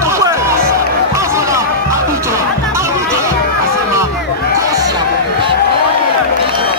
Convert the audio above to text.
Arbitre, asema.